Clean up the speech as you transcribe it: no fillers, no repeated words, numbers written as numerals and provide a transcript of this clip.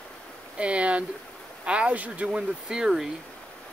And as you're doing the theory,